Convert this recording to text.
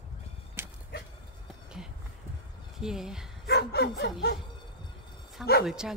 이렇게 뒤에 산등성이 산골짜기.